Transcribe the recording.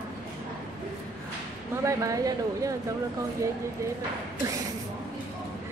Mà bye bye cho đủ nha, xong là con dễ dễ dễ.